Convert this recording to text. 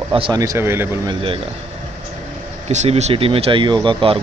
आसानी से अवेलेबल मिल जाएगा। किसी भी सिटी में चाहिए होगा कार्गो।